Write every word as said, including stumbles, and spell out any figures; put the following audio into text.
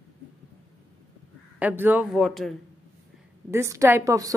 Absorb water. This type of